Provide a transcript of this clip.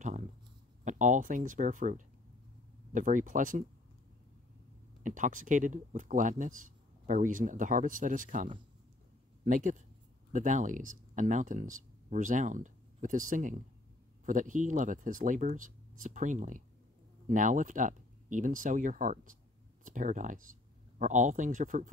Time, when all things bear fruit, the very pleasant, intoxicated with gladness by reason of the harvest that is come, maketh the valleys and mountains resound with his singing, for that he loveth his labors supremely. Now lift up even so your hearts to paradise, where all things are fruitful.